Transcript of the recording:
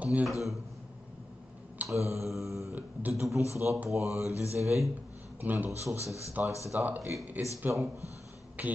Combien de doublons faudra pour les éveils, combien de ressources, etc. etc. Et espérons qu'il